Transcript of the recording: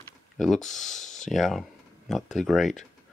It looks, yeah, not too great.